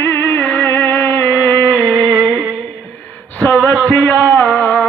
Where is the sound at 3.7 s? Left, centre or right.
Centre.